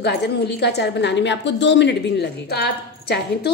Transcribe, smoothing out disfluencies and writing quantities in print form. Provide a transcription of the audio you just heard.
गाजर मूली का अचार बनाने में आपको 2 मिनट भी नहीं लगेगा। आप चाहें तो।